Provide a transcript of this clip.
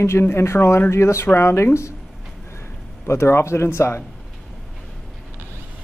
In internal energy of the surroundings, but they're opposite inside.